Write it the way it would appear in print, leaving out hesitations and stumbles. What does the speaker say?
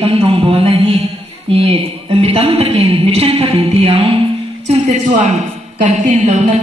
Kan rawngbawlna hi mi tam takin mi thenkhatin tiang chungte chuan kan tlin lohna.